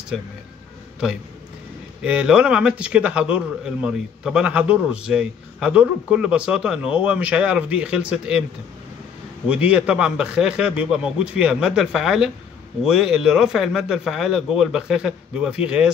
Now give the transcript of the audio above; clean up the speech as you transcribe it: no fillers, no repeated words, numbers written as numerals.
الاستعمال. طيب لو أنا ما عملتش كده هضر المريض. طب أنا هضره إزاي؟ هضره بكل بساطة ان هو مش هيعرف دي خلصت إمتى، ودي طبعا بخاخه بيبقى موجود فيها المادة الفعالة، واللي رافع المادة الفعالة جوه البخاخه بيبقى فيه غاز.